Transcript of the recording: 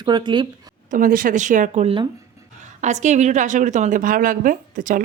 করে ক্লিপ তোমাদের সাথে শেয়ার করলাম। আজকে এই ভিডিওটা আশা করি তোমাদের ভালো লাগবে। তো চলো।